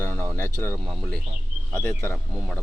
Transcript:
ನಾವು ನ್ಯಾಚುರಲ್ ಮಾಮೂಲಿ ಅದೇ ಥರ ಮೂವ್.